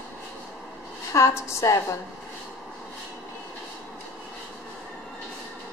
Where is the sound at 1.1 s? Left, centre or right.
Left.